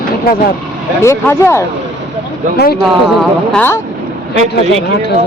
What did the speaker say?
1000। 1000? হ্যাঁ। 8000।